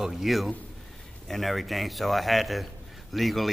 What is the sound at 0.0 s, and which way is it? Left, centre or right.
A man's voice, centre.